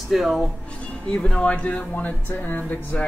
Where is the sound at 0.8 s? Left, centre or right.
Centre.